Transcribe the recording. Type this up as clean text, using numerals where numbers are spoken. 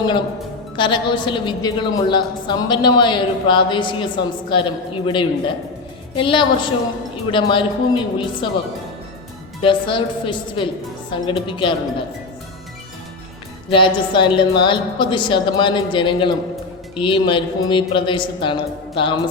കരകൗശല വിദ്യകളുമുള്ള സമ്പന്നമായ ഒരു പ്രാദേശിക സംസ്കാരം ഇവിടെയുണ്ട്. എല്ലാ വർഷവും ഇവിടെ മരുഭൂമി ഉത്സവം, ഡെസേർട്ട് ഫെസ്റ്റിവൽ സംഘടിപ്പിക്കാറുണ്ട്. രാജസ്ഥാനിലെ 40% ജനങ്ങളും ഈ മരുഭൂമി പ്രദേശത്താണ് താമസിക്കുന്നത്.